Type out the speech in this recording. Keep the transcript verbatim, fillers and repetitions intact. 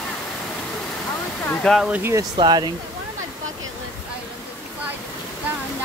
We got Lahia sliding. One of my bucket list items is slide down.